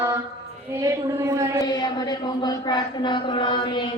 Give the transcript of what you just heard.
হে পুণ্যময়ী, আমাদের মঙ্গল প্রার্থনা করো। আমেন।